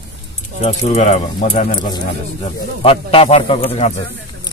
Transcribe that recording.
सुरु गर अब, म जान्दैन कसरी खान्छ। फटाफट कसरी खान्छ।